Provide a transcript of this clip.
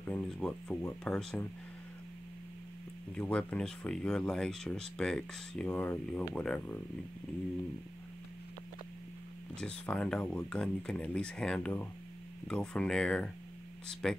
Is what for what person. Your weapon is for your likes, your specs, your whatever. You just find out what gun you can at least handle. Go from there. Spec.